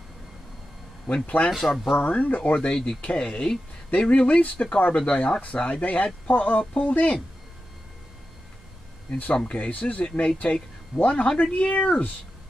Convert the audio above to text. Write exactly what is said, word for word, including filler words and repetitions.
When plants are burned or they decay, they release the carbon dioxide they had pu- uh, pulled in. In some cases, it may take one hundred years.